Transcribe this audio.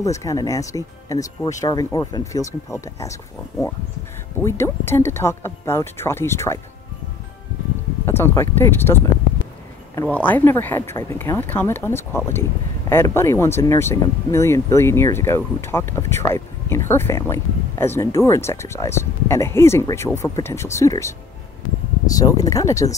Is kind of nasty, and this poor starving orphan feels compelled to ask for more. But we don't tend to talk about Trotty's tripe. That sounds quite contagious, doesn't it? And while I've never had tripe and cannot comment on its quality, I had a buddy once in nursing a million billion years ago who talked of tripe in her family as an endurance exercise and a hazing ritual for potential suitors. So, in the context of the